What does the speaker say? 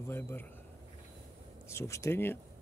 Viber съобщения.